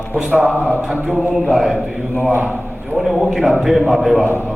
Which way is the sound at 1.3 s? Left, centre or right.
Centre.